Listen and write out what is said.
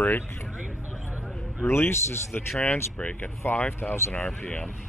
Brake releases the transbrake at 5,000 RPM.